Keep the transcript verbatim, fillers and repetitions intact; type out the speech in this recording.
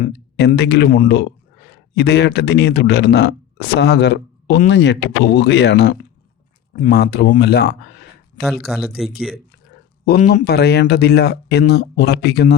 എന്തെങ്കിലുമുണ്ടോ? ഇത് കേട്ടതിനെ തുടർന്ന് സാഗർ ഒന്ന് ഞെട്ടിപ്പോവുകയാണ്. മാത്രവുമല്ല, തൽക്കാലത്തേക്ക് ഒന്നും പറയേണ്ടതില്ല എന്ന് ഉറപ്പിക്കുന്ന.